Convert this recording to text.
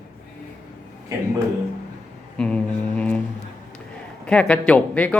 เข็นมือ อืม แค่กระจกนี่ก็